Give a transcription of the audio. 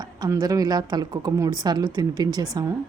అందరం ఇలా తలకు ఒక 3 సార్లు తినిపించేసాము.